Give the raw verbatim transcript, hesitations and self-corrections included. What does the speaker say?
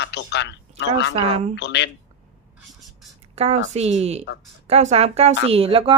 ตัวกันนอกนั้นก็ตัวเน้น เก้าสี่เก้าสามเก้าสี่แล้วก็